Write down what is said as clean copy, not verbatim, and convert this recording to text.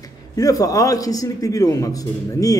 Bir defa A kesinlikle 1 olmak zorunda. Niye?